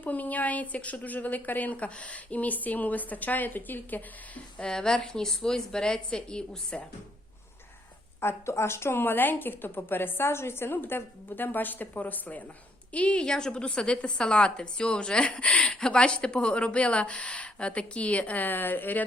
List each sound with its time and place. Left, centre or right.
0.0 s a woman's voice: centre
4.5 s a woman's voice: centre
8.2 s a woman's voice: left